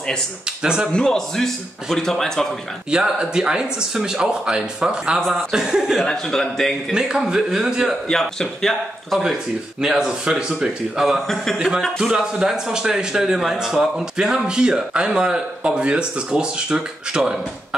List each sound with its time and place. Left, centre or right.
0.6 s speech: centre
0.9 s a man's voice: centre
2.9 s a man's voice: centre
6.0 s a man's voice: centre
6.9 s a man's voice: centre
8.1 s a man's voice: centre
9.2 s a man's voice: centre
11.0 s speech: centre
11.5 s a man's voice: centre